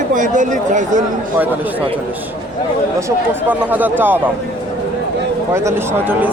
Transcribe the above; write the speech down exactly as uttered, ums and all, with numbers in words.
পঁয়তাল্লিশ ছয়চল্লিশ। পঁয়তাল্লিশ ছয়চল্লিশ। দর্শক, পঁচপান্ন হাজার চাওয়া দাম, পঁয়তাল্লিশ ছয়চল্লিশ।